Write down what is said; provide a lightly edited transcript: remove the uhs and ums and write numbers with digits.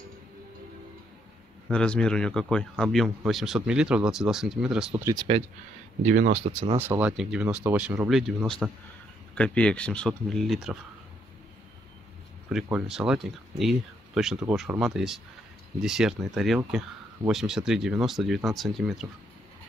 Размер у него какой? Объем 800 мл, 22 сантиметра, 135,90 цена. Салатник 98 рублей 90 копеек, 700 миллилитров. Прикольный салатник. И точно такого же формата есть десертные тарелки 83,90, 19 сантиметров.